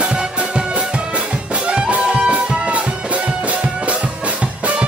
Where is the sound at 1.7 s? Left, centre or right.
Right.